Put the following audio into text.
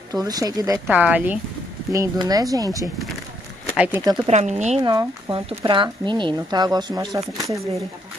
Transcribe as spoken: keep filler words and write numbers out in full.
Tudo cheio de detalhe. Lindo, né, gente? Aí tem tanto pra menino, ó, quanto pra menino, tá? Eu gosto de mostrar assim pra vocês verem.